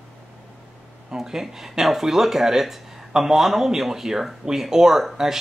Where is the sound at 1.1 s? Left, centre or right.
Centre.